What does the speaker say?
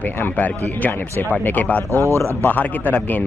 Empire की जानिब से पड़ने के बाद और बाहर की तरफ गेंद।